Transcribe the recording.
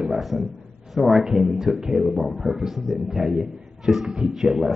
Lesson. So I came and took Caleb on purpose and didn't tell you, just to teach you a lesson.